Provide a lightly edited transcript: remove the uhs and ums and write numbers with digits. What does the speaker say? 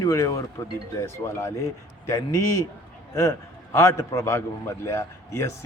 वेळेवर प्रदीप जयस्वाल आले. त्यांनी 8 प्रभागमधल्या SC.